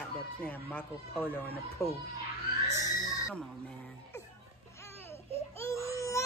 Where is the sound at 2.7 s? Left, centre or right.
Centre.